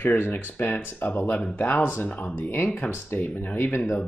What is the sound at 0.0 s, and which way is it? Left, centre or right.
Speech, left.